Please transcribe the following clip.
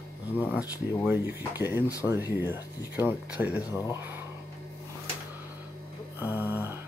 There's not actually a way you could get inside here. You can't take this off.